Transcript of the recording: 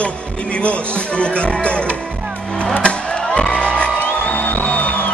Y mi voz como cantor.